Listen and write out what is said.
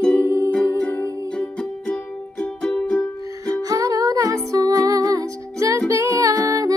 I don't ask for much, just be honest.